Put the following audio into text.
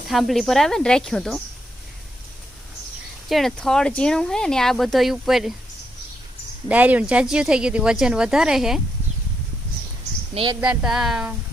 થાંભલી ભરાવે ને રાખ્યું હતું. જેણે થડ ઝીણું હે ને આ બધો ઉપર ડાયરી જાજ્યું થઈ ગયું હતું, વજન વધારે હે ને. એક દાન.